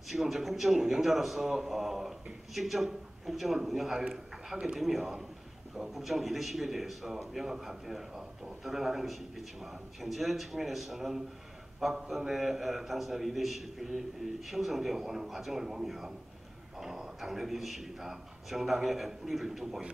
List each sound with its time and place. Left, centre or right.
0.1 s a man's voice: centre
4.7 s a man's voice: centre